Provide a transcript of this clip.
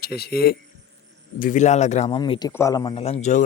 వచ్చేసి వివిలాల గ్రామం, ఇటిక్యాల మండలం,.